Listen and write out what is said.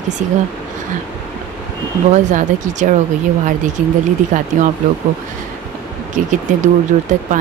किसी का। बहुत ज़्यादा कीचड़ हो गई है बाहर। देखें गली दिखाती हूँ आप लोगों को कि कितने दूर दूर तक।